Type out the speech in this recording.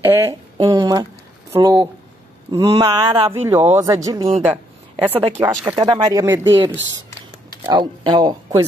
É uma flor maravilhosa, de linda. Essa daqui eu acho que até da Maria Medeiros. Ó, coisa.